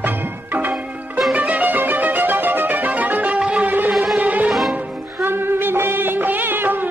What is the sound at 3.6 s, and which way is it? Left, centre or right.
Music, right.